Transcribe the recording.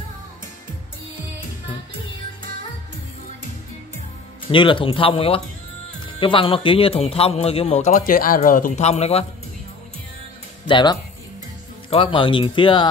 Như là thùng thông các bác. Cái văn nó kiểu như thùng thông, kiểu mà các bác chơi AR thùng thông đấy các bác. Đẹp lắm. Các bác mà nhìn phía.